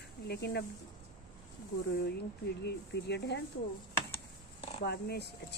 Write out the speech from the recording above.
लेकिन अब growing period है तो बाद में अच्छी।